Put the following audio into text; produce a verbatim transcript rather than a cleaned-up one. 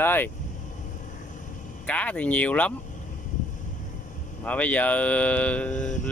Ơi, cá thì nhiều lắm mà bây giờ.